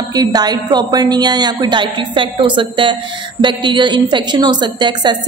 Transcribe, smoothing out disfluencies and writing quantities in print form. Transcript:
आपकी diet proper नहीं है या कोई डाइटरी इफेक्ट हो सकता है, बैक्टीरियल इन्फेक्शन हो सकता है, एक्सेसिव।